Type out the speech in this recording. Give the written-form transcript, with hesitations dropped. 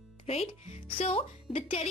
Right? So the